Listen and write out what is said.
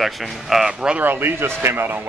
Section. Brother Ali just came out on.